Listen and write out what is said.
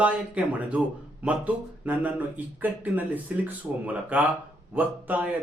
ಒತ್ತಾಯಕ್ಕೆ ಮಣಿದು ಮತ್ತು ನನ್ನನ್ನು ಇಕ್ಕಟ್ಟಿನಲ್ಲಿ ಸಿಲುಕಿಸುವ ಮೂಲಕ ಒತ್ತಾಯ.